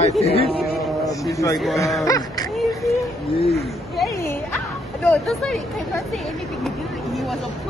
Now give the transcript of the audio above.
She's like, Yeah. Hey, no, this one he cannot say anything. He was a